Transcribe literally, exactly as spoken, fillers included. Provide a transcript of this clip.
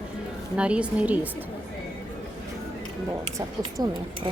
На різний ріст. Бо це в костюмі.